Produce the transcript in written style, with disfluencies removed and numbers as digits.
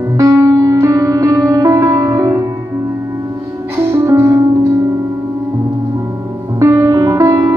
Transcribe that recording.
(no speech)